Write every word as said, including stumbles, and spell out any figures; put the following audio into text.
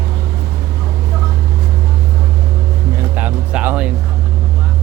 ยังตามลูกสาวเขาเอง